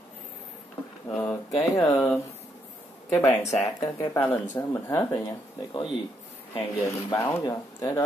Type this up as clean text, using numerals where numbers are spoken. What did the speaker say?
Cái bàn sạc, cái balance mình hết rồi nha, để có gì hàng về mình báo cho. Cái đó.